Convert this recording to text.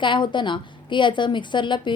काय होतं ना की याचं मिक्सरला पीठ.